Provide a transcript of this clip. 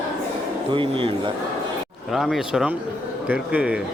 தூய்மையும் இல்லை. ராமேஸ்வரம் தெற்கு.